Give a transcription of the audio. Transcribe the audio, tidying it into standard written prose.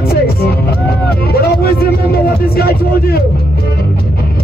But always remember what this guy told you.